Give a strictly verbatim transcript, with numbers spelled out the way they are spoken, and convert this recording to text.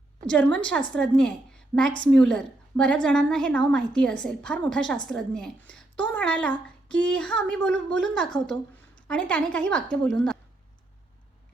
German शास्त्रज्ञ आहे max Müller, बऱ्याच जणांना हे नाव माहिती असेल, फार मोठा शास्त्रज्ञ आहे. तो म्हणाला की हां, मी बोलून बोलून दाखवतो आणि त्याने काही वाक्य बोलून दाखवलं.